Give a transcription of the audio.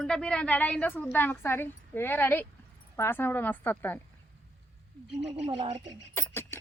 కుండ బిర్యానీ రెడీ అయిందో చూద్దాం ఒకసారి. ఏ రెడీ, వాసన కూడా మస్తు వస్తుంది, గుమ్మగుమ్మలాడుతుంది.